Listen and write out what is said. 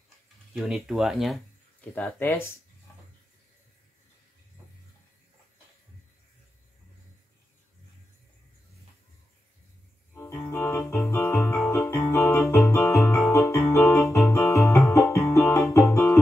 Unit 2 nya kita tes.